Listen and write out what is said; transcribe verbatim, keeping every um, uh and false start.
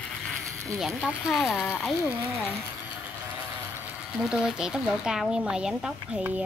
Giảm tốc khá là ấy luôn đó bạn. Motor chạy tốc độ cao nhưng mà giảm tốc thì.